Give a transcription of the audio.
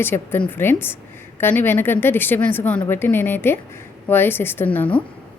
చెప్తాను ఫ్రెండ్స్. కానీ వెనకంతా డిస్టర్బెన్స్గా ఉండబట్టి నేనైతే వాయిస్ ఇస్తున్నాను.